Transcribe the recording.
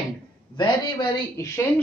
Very, very essential.